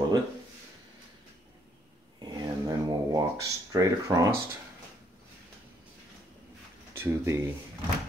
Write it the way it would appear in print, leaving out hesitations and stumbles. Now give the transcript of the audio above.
Toilet. And then we'll walk straight across to the